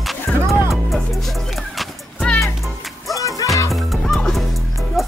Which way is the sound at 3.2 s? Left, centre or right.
Left.